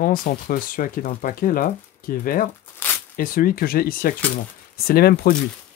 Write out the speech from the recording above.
Entre celui qui est dans le paquet là, qui est vert, et celui que j'ai ici actuellement. C'est les mêmes produits.